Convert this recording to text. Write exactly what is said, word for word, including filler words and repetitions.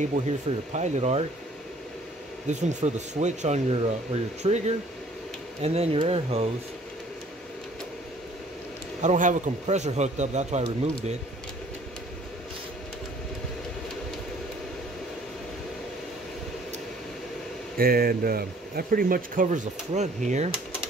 Cable here for your pilot arc. This one's for the switch on your uh, or your trigger, and then your air hose. I don't have a compressor hooked up, that's why I removed it. And uh, that pretty much covers the front here.